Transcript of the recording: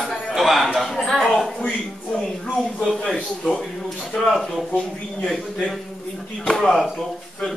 Domanda. Ho qui un lungo testo illustrato con vignette intitolato Per